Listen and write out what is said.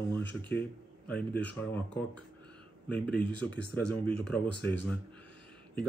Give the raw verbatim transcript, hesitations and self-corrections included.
Um lanche aqui, aí me deixaram uma coca. Lembrei disso, eu quis trazer um vídeo pra vocês, né? E